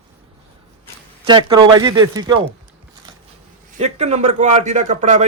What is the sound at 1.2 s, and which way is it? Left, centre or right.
Speech, centre.